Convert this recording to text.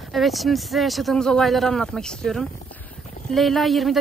Evet, şimdi size yaşadığımız olayları anlatmak istiyorum. Leyla 20